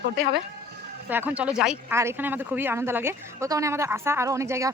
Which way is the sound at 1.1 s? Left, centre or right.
Centre.